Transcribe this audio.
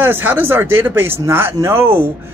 How does our database not know